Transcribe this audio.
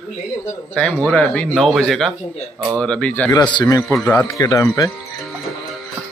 Time हो रहा है अभी 9 बजे का और अभी जागरा स्विमिंग पूल रात के टाइम पे।